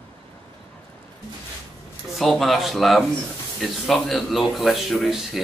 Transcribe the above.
Saltmarsh lamb is from the local estuaries here.